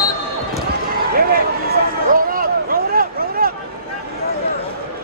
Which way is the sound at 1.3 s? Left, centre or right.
Right.